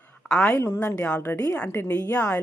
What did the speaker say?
Oil ఉందండి already, అంటే నెయ్యి ఆయిల్.